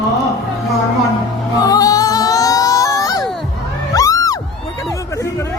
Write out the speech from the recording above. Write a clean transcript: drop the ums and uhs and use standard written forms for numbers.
งอนงอน โอ้ยกระทืบกระทืบกระทืบ